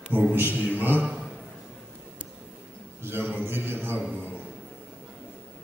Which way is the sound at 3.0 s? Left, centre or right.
Right.